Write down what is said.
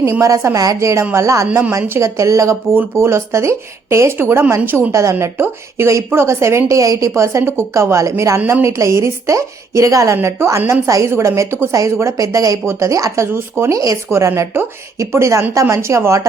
నిమ్మరసం యాడ్ చేయడం వల్ల అన్నం మంచిగా తెల్లగా పూలు పూలు వస్తుంది, టేస్ట్ కూడా మంచిగా ఉంటుంది అన్నట్టు. ఇక ఇప్పుడు ఒక 70-80% కుక్ అవ్వాలి. మీరు అన్నంని ఇట్లా ఇరిస్తే ఇరగాలన్నట్టు. అన్నం సైజు కూడా, మెతుకు సైజు కూడా పెద్దగా అయిపోతుంది. అట్లా చూసుకొని వేసుకోరు అన్నట్టు. ఇప్పుడు ఇదంతా మంచిగా వాటర్.